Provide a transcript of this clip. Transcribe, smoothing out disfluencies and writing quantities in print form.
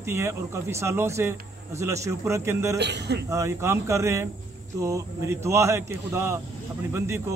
हैं और काफ़ी सालों से ज़िला शेखूपुरा के अंदर ये काम कर रहे हैं। तो मेरी दुआ है कि खुदा अपनी बंदी को।